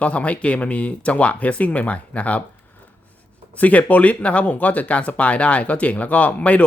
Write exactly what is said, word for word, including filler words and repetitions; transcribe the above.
ก็ทำให้เกมมันมีจังหวะ pacing ใหม่ๆนะครับ Secret Police นะครับผมก็จัดการ spy ได้ก็เจ๋งแล้วก็ไม่โดน